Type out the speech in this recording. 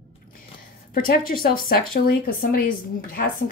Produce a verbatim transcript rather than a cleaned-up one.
Protect yourself sexually, 'cause somebody has some